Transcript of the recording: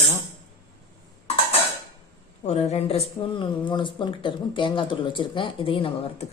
ஒரு 2.5 spoon 3 spoon கிட்ட இருக்கும் தேங்காய் தூள் வச்சுருக்கேன். இதையும் நம்ம வறுத்துக்கலாம்.